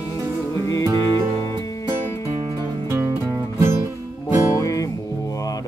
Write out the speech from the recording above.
Người đi mỗi mùa.